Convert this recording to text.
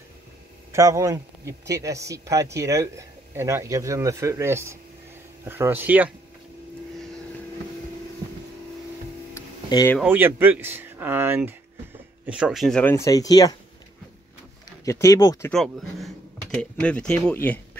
Travelling, you take this seat pad here out, and that gives them the footrest across here. All your books and instructions are inside here. Your table, to move the table, you